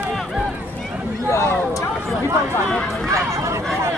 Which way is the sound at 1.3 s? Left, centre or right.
Left.